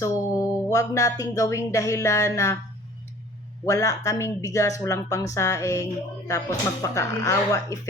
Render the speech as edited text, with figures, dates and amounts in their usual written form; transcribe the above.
So, wag nating gawing dahilan na wala kaming bigas, walang pangsaing, tapos magpakaawa.